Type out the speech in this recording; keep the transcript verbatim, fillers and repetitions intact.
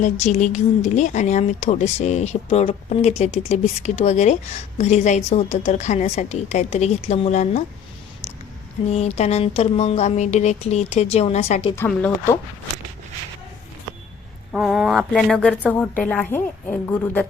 Jelly घेऊन दिली आणि आम्ही थोडेसे हे प्रोडक्ट पण घेतले तिथले, बिस्किट वगैरे. घरी जायचं होतं तर खाण्यासाठी काहीतरी घेतलं मुलांना. आणि त्यानंतर मग आम्ही डिरेक्टली इथे जेवणासाठी थांबलो होतो. आपल्या नगरचं हॉटेल आहे गुरुदत्त.